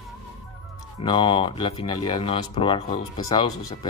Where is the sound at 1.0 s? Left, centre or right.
Centre.